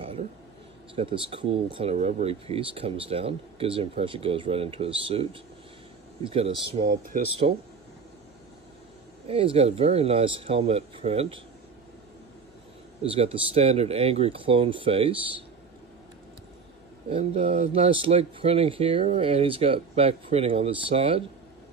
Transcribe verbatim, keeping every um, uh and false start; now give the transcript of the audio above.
Powder. He's got this cool kind of rubbery piece, comes down, gives the impression it goes right into his suit. He's got a small pistol. And he's got a very nice helmet print. He's got the standard angry clone face. And uh, nice leg printing here, and he's got back printing on the side.